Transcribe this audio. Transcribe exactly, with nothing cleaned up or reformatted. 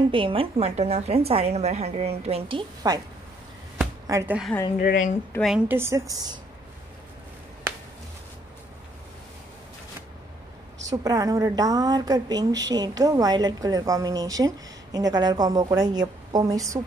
Payment மட்டும்தான் friends. Saree number hundred and twenty five. அடுத்து hundred and twenty six. சூப்பரான ஒரு darker pink ஷேட்க்கு violet colour combination. இந்த colour combo கூட எப்போவுமே.